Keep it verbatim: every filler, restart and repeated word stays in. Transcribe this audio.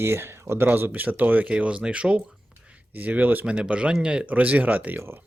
І одразу після того, як я його знайшов, з'явилось в мене бажання розіграти його.